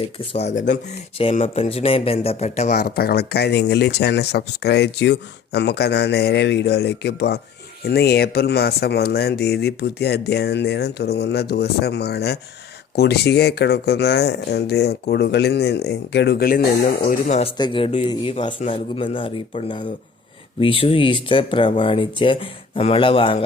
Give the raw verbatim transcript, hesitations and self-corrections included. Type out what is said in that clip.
സ്വാഗതം. ക്ഷേമ പെൻഷനുമായി ബന്ധപ്പെട്ട വാർത്തകൾക്കായി നിങ്ങൾ ഈ ചാനൽ സബ്സ്ക്രൈബ് ചെയ്യൂ. നമുക്കെന്നാൽ നേരെ വീഡിയോയിലേക്ക് പോകാം. ഇന്ന് ഏപ്രിൽ മാസം ഒന്നാം തീയതി പുതിയ അധ്യയന ദിനം തുടങ്ങുന്ന ദിവസമാണ്. കുടിശ്ശിക കിടക്കുന്ന കൊടുകളിൽ നിന്ന് ഗഡുക്കളിൽ നിന്നും ഒരു മാസത്തെ ഗഡു ഈ മാസം നൽകുമെന്ന് അറിയിപ്പുണ്ടാകുന്നു. വിഷു, ഈസ്റ്റർ പ്രമാണിച്ച് നമ്മളെ ബാങ്ക്.